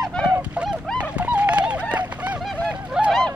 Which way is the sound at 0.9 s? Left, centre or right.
Centre.